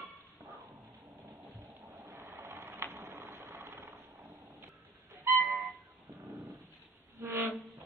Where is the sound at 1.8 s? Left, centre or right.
Right.